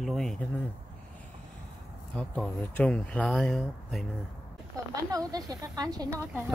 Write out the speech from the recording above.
Lôi thế này. Nó tỏ cái trông lá á, này nè. Bán đâu ta sẽ có cán sẽ nó.